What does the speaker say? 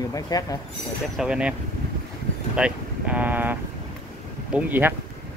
Nhiều máy khác nữa, rồi test sau anh em. Đây, 4GH.